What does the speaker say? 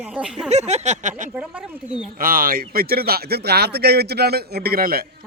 അല്ല, ഇവിടം വരെ മുട്ടിക്കും ഞാൻ. ആ, ഇപ്പൊ ഇച്ചിരി താത്ത് കൈ വെച്ചിട്ടാണ് മുട്ടിക്കണല്ലേ?